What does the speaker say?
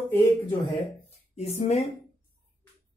एक जो है इसमें।